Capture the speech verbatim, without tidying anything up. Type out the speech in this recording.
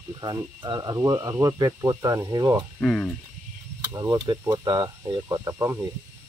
Tikhan a rual a rual pet puat ta ni hei maw. Um. A rual pet puat ta hei a kawt ta pam hi.